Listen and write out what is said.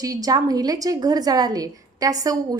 ज्या महिलेचे घर जळाले त्या सौ.